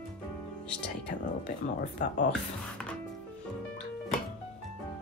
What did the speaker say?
Just take a little bit more of that off.